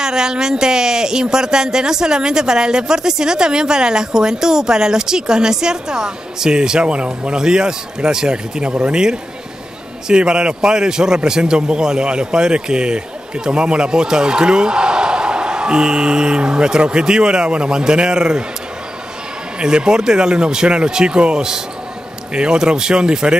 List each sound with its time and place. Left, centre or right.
0.0 s speech: centre
19.6 s speech: centre